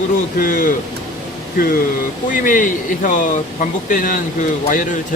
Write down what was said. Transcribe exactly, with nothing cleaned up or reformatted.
그, 그 꼬임에서 반복되는 그 와이어를.